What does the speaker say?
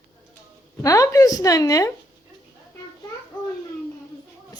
Ne yapıyorsun anne? Yaprak.